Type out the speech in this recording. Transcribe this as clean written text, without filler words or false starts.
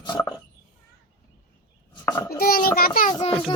একটুখানি কাটা আছে।